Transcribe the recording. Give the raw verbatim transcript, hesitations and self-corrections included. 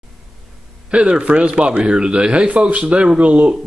Hey there friends, Bobby here today. Hey folks, today we're gonna look